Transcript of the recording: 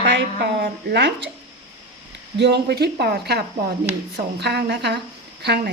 ไปปอด lung โยงไปที่ปอดค่ะ ปอดนี่สองข้างนะคะ ข้างไหน